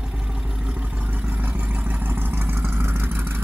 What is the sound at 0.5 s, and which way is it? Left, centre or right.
Vehicle, right.